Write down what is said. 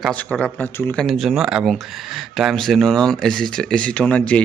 কাজ করে আপনার চুলকানির জন্য এবং ট্রায়ামসিনোলন এসিটোনাইড যে।